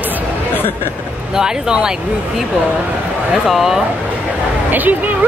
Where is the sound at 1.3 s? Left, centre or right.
Centre.